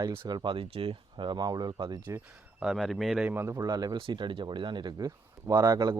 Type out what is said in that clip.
டைல்ஸுகள் பதிச்சு, மாவுள்கள் பதிச்சு, அது மாதிரி மேலேயும் வந்து ஃபுல்லாக லெவல் சீட் அடித்தபடி தான் இருக்குது. வாராக்களுக்கு.